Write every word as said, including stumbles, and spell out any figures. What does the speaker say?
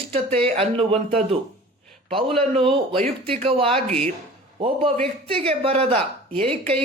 ಶ್ರೇಷ್ಠತೆ ಅನ್ನುವಂಥದ್ದು. ಪೌಲನು ವೈಯಕ್ತಿಕವಾಗಿ ಒಬ್ಬ ವ್ಯಕ್ತಿಗೆ ಬರೆದ ಏಕೈಕ.